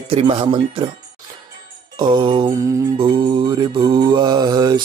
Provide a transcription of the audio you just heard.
Gayatri મહામંત્ર. Om ભૂર્ભુવઃ.